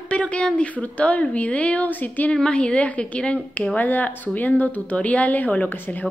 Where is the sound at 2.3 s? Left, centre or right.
Centre; by 6.1 s left.